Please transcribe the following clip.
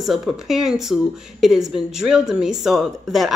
A preparing tool. It has been drilled in me so that